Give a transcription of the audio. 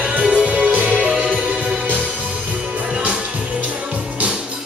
Right on through the jungle.